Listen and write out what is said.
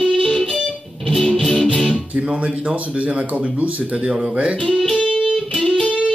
Qui met en évidence le deuxième accord du blues, c'est-à-dire le Ré.